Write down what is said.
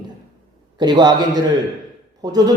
그리고 악인들을 포조도.